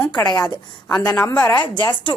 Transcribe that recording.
கிடையாது. அந்த நம்பரை ஜஸ்ட்